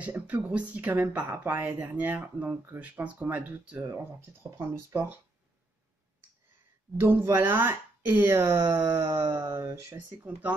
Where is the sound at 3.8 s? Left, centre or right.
Right.